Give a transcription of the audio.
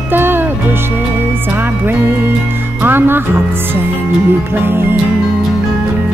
The bushes are brave on the hot sandy plain.